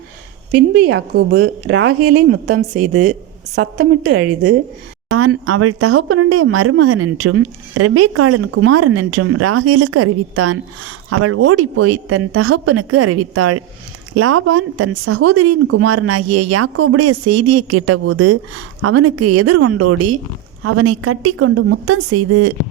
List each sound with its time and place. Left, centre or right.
0.5 s a woman's voice: right
2.1 s a woman's voice: right
3.5 s a woman's voice: right
5.1 s speech: right